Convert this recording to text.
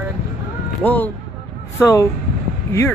Well, so you're.